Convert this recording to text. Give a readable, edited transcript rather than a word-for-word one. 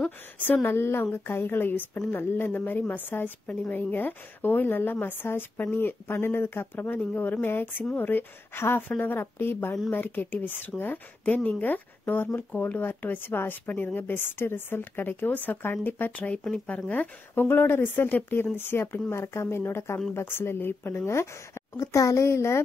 So நல்லா உங்கள் கைகளை யூஸ் பண்ணி நல்லா இந்த மாதிரி மசாஜ் பண்ணி வைங்க. ஆயில் நல்லா மசாஜ் பண்ணினதுக்கு அப்புறமா நீங்கள் ஒரு மேக்ஸிமம் ஒரு half an hour அப்படியே பன் மாதிரி கெட்டி வச்சுருங்க. தென் நீங்கள் normal cold water வச்சு வாஷ் பண்ணிடுங்க. பெஸ்ட்டு ரிசல்ட் கிடைக்கும். ஸோ கண்டிப்பாக ட்ரை பண்ணி பாருங்கள். உங்களோட ரிசல்ட் எப்படி இருந்துச்சு அப்படின்னு மறக்காமல் என்னோட கமெண்ட் பாக்ஸில் லீவ் பண்ணுங்கள். உங்கள் தலையில்.